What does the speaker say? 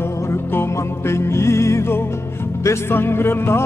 Como han teñido de sangre la.